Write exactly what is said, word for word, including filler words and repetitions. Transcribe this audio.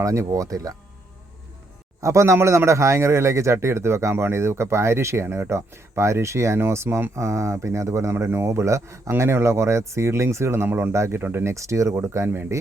വളഞ്ഞു പോകത്തില്ല. അപ്പോൾ നമ്മൾ നമ്മുടെ ഹാങ്ങറുകളിലേക്ക് ചട്ടി എടുത്ത് വെക്കാൻ പോകണം. ഇതൊക്കെ പാരിഷിയാണ് കേട്ടോ. പാരിഷി, അനോസ്മം, പിന്നെ അതുപോലെ നമ്മുടെ നോബിള്, അങ്ങനെയുള്ള കുറേ സീഡ്ലിങ്സുകൾ നമ്മൾ ഉണ്ടാക്കിയിട്ടുണ്ട് നെക്സ്റ്റ് ഇയർ കൊടുക്കാൻ വേണ്ടി.